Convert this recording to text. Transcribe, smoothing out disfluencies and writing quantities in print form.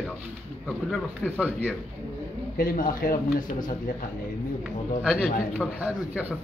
فكل الاختصاص ديالو. كلمة أخيرة بمناسبة هذا اللقاء العلمي وبحضور. أنا جيت فرحان وتيخص.